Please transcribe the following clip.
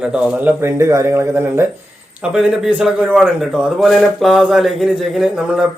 കേട്ടോ. നല്ല പ്രിന്റ് കാര്യങ്ങളൊക്കെ തന്നെ ഉണ്ട്. അപ്പൊ ഇതിന്റെ പീസുകളൊക്കെ ഒരുപാടുണ്ട് കേട്ടോ. അതുപോലെ തന്നെ പ്ലാസ, ലെഗിന്, ജെഗിന്, നമ്മളുടെ.